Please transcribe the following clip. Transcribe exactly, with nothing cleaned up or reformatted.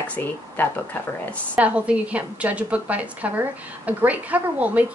Sexy that book cover is. That whole thing, you can't judge a book by its cover. A great cover won't make